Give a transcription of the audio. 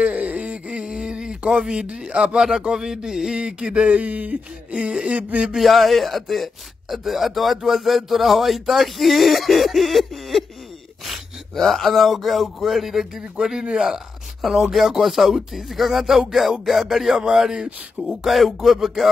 Hii COVID, hapana COVID, hii kide hii BBI ate watu wa Central hawaitaki. Na anaongea ukweli, lakini kwa nini anaongea kwa sauti? Sikang'ata ungeangalia mahali ukae ukuwe peke.